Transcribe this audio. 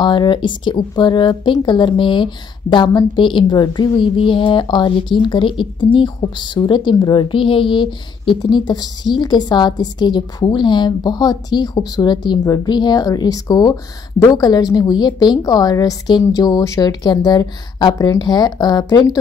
और इसके ऊपर पिंक कलर में दामन पे एम्ब्रॉयडरी हुई हुई है और यकीन करें इतनी खूबसूरत एम्ब्रॉयडरी है ये, इतनी तफसील के साथ इसके जो फूल हैं बहुत ही खूबसूरत एम्ब्रॉयडरी है। और इसको दो कलर्स में हुई है, पिंक और स्किन जो शर्ट के अंदर प्रिंट है, प्रिंट तो।